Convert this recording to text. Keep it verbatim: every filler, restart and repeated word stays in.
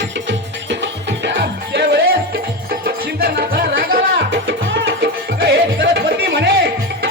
त्या- त्यावेळेस मच्छिंद्रनाथाला राग आला. अगं हे सरस्वती म्हणे.